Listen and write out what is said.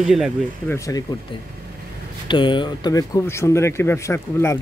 পুঁজি লাগবে এই ব্যবসাটি করতে। তো তবে খুব সুন্দর একটি ব্যবসা, খুব লাভ।